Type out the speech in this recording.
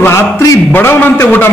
ರಾತ್ರಿ ಬಡವನಂತೆ ಊಟ.